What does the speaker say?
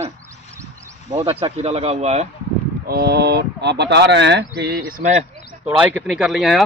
बहुत अच्छा खीरा लगा हुआ है। और आप बता रहे हैं कि इसमें तोड़ाई कितनी कर ली है आप?